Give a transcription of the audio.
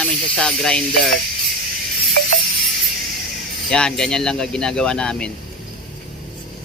Namin siya sa grinder. Yan, ganyan lang ang ginagawa namin.